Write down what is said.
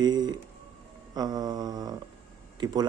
Dipol.